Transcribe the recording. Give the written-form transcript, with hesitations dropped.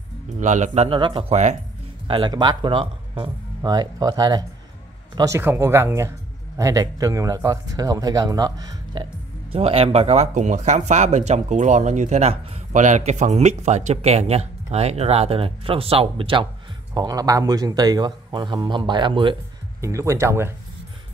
Là lực đánh nó rất là khỏe. Đây là cái bát của nó. Đấy, có thấy này, nó sẽ không có găng nha. Đấy, đặc trưng là có sẽ không thấy găng của nó. Cho em và các bác cùng khám phá bên trong củ loa nó như thế nào. Và đây là cái phần mic và chép kèn nha. Đấy, nó ra từ này rất là sâu bên trong, khoảng là 30 cm các bác, khoảng là 27 30 ấy. Nhìn lúc bên trong kìa.